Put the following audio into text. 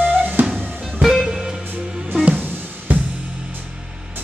(no speech)